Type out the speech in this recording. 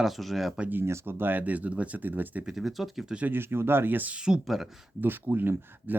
Зараз уже падіння складає десь до 20-25%, то сьогоднішній удар є супер дошкульним для.